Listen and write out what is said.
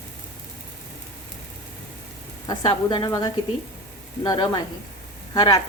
हा साबुदाणा बघा किती नरम आहे. हा रात्री.